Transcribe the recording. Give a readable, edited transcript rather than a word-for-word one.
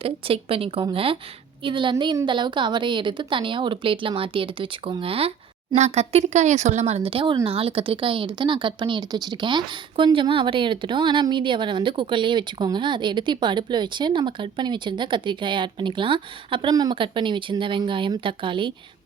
Check பண்ணிக்கோங்க. இதுலேருந்து இந்த அளவுக்கு அவரையை எடுத்து தனியாக ஒரு பிளேட்டில் மாற்றி எடுத்து வச்சுக்கோங்க. நான் கத்திரிக்காயை சொல்ல மறந்துட்டேன். ஒரு 4 கத்திரிக்காயை எடுத்து நான் கட் பண்ணி எடுத்து வச்சுருக்கேன். கொஞ்சமாக அவரை எடுத்துட்டோம். ஆனால் மீதி அவரை வந்து குக்கர்லேயே வச்சுக்கோங்க. அதை எடுத்து இப்போ அடுப்பில் வச்சு நம்ம கட் பண்ணி வச்சுருந்த கத்திரிக்காயை ஆட் பண்ணிக்கலாம். அப்புறம் நம்ம கட் பண்ணி வச்சுருந்த வெங்காயம், தக்காளி,